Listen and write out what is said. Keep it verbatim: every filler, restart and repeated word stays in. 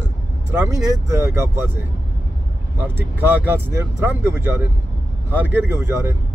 դրամին հետ կապված է։ Մարդիկ, քաղաքացիներ դրամ կվճարեն, հարկեր կվճարեն։